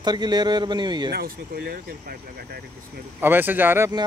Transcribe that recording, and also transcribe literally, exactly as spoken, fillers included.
पत्थर की layer where बनी हुई है ना, उसमें कोई लेयर, केवल पाइप लगा डायरेक्ट इसमें। अब ऐसे जा रहा है अपने।